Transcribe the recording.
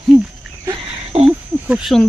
খুব সুন্দর।